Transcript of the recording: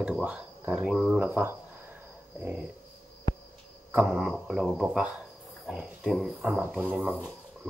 Duh a, ka ring lova, ka mamawh lo bawk a, tin amah pawn min mamawh.